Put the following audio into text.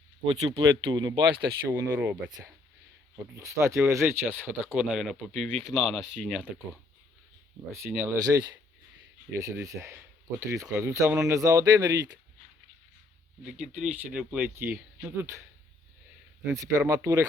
Оцю плиту. Ну, бачите, що воно робиться. От, кстати, лежить зараз отако, мабуть, по пів вікна насіння тако. Насіння лежить. І ось дивіться, потріскало. Ну, це воно не за один рік. Такі тріщини в плиті. Ну тут, в принципі, арматури.